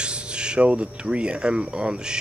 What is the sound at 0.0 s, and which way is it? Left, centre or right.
Speech, centre.